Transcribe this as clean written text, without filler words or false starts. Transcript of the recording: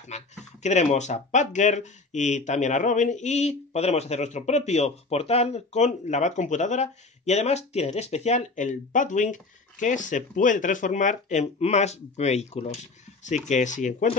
Aquí tenemos a Batgirl y también a Robin y podremos hacer nuestro propio portal con la Batcomputadora y además tiene de especial el Batwing, que se puede transformar en más vehículos. Así que si encuentro